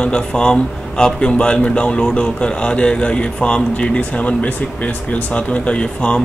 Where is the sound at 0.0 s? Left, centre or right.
Centre.